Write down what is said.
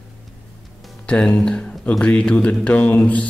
Then agree to the terms.